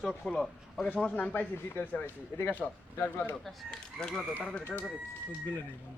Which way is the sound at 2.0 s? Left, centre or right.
Left.